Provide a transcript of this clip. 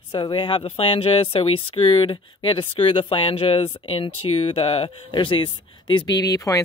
So we have the flanges. So we had to screw the flanges into the, there's these BB points.